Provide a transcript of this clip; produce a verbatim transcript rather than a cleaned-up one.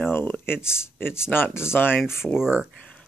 Know, it's it's not designed for.